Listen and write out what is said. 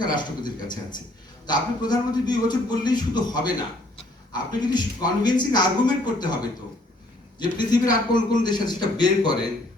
রাষ্ট্রপতির কাছে আছে। তা আপনি প্রধানমন্ত্রী 2 বছর বললেই শুধু হবে না, আপনি যদি কনভিন্সিং আর্গুমেন্ট করতে হবে তো যে পৃথিবীর আর কোন কোন দেশ আছে সেটা বের করেন।